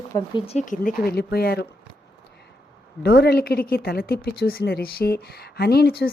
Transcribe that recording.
పంపించి కిందికి వెళ్ళిపోయారు. డోర్ అలికిడికి తల తిప్పి చూసిన రిషి హనీని చూసి.